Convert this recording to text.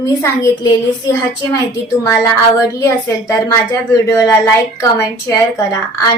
मी सांगितलेली सिंहाची माहिती तुम्हाला आवडली असेल तर माझ्या व्हिडिओला like, comment, share करा. आणि